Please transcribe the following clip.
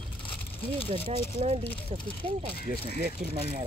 ये गड्ढा इतना डीप सफिशिएंट है? Yes ma'am, actually ma'am.